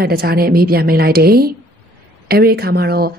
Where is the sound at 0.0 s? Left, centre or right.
Right.